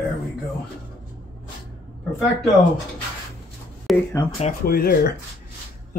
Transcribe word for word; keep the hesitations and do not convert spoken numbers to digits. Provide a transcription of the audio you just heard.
There we go. Perfecto. Okay, I'm halfway there.